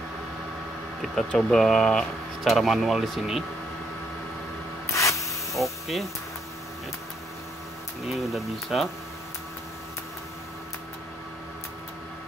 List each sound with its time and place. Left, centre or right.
1.3 s speech: centre
4.9 s spray: left
5.5 s speech: centre
8.0 s speech: centre